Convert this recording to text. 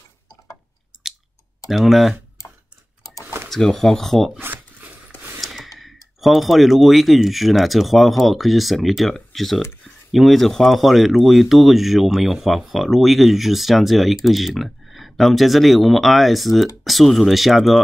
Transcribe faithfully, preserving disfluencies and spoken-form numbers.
然后呢，这个画个号，画个号的如果一个语句呢，这个画个号可以省略掉，就是因为这画号的如果有多个语句，我们用画号；如果一个语句，实际上只要一个就行了。那么在这里，我们 i 是数组的下标。